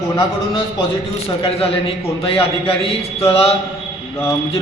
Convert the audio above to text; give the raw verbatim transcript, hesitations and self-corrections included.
कोणाकडूनच positive सहकार्य झाल्याने कोणताही अधिकारी स्थळा अ, म्हणजे.